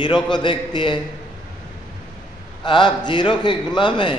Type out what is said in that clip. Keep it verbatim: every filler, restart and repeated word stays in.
Zero को देखती है। आप जीरो के गुलाम हैं।